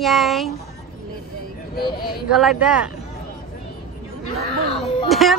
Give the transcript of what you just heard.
Yang. Go like that.